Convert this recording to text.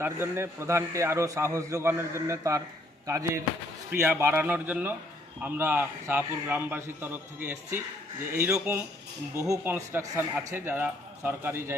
তার জন্যে প্রধানকে আরও সাহস যোগানোর জন্য, তার কাজের স্পৃহা বাড়ানোর জন্য আমরা শাহপুর গ্রামবাসীর তরফ থেকে এসেছি যে এইরকম বহু কনস্ট্রাকশান আছে যারা সরকারি।